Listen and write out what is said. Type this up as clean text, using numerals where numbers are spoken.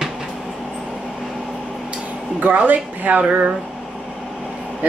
Garlic powder.